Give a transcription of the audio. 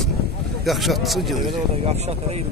Yaxşı atdısa gedəcək. Elə o da yaxşı at, elə.